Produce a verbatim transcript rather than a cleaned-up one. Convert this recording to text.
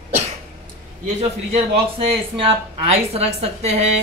ये जो freezer box है इसमें आप आइस रख सकते हैं।